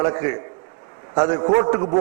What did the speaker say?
வழக்கு அது கோர்ட்டுக்கு.